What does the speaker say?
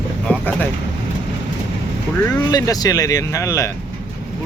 നോക്കണ്ടേ, full industrial area തന്നെയല്ലേ.